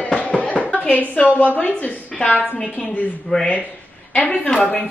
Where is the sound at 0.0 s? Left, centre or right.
Left.